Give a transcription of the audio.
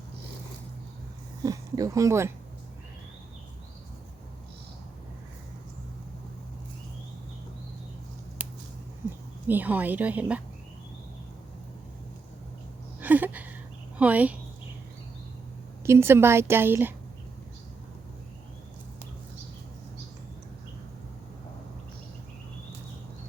ดูข้างบน มีหอยด้วยเห็นปะ หอย กินสบายใจเลย